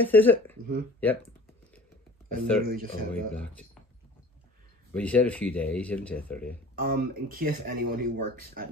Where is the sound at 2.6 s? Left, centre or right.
Right.